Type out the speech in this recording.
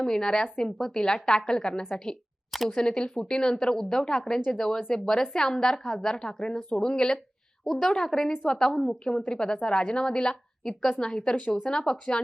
मिळणाऱ्या सिंपतीला टॅकल करण्यासाठी. शिवसेनेतील फुटीनंतर उद्धव ठाकरेंचे जवळचे बरेचसे आमदार, खासदार ठाकरेंना सोडून गेलेत. उद्धव ठाकरेंनी स्वतःहून मुख्यमंत्री पदाचा राजीनामा दिला. इतकंच नाही तर शिवसेना पक्ष आणि